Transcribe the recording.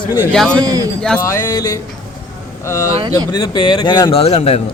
Jasmine വായയില് ജബ്രിന്റെ പേരൊക്കെ ഞാൻ കണ്ടു, അത് കണ്ടായിരുന്നു.